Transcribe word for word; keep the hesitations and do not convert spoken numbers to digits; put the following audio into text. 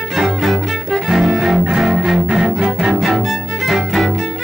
(no speech)